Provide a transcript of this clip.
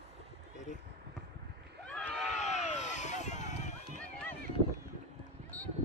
Ready?